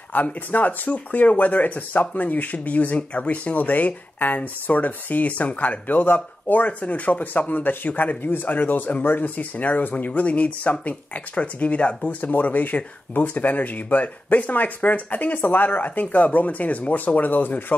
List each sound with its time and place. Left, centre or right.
0.1 s speech: left